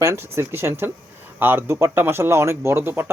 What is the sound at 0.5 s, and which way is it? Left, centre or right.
A man's voice, right.